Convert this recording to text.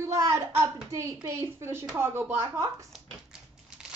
Ladd update base for the Chicago Blackhawks.